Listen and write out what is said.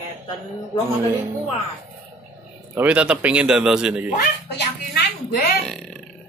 Ngeten, kula ngoten niku, Mas. Tapi tetep pengen dandosi niki. Wah, keyakinan nggih.